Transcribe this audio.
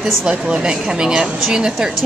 This local event coming up June the 13th.